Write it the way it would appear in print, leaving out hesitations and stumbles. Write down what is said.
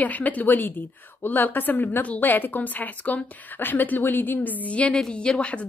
رحمه الوالدين. والله القسم البنات، الله يعطيكم صحتكم، رحمه الوالدين مزيانه ليا لواحد.